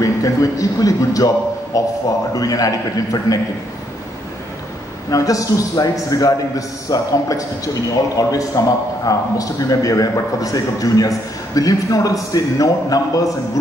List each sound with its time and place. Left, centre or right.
0.0 s a man's voice: left
5.1 s a man's voice: left